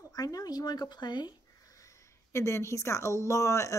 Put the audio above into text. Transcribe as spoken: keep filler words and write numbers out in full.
I know, you wanna go play? And then he's got a lot of